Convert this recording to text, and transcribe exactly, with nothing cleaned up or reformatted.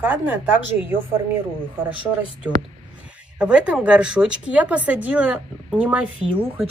Также ее формирую, хорошо растет. В этом горшочке я посадила немофилу.